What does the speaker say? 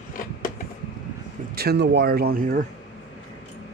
Tin the wires on here.